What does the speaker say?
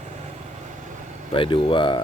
ไปดูว่า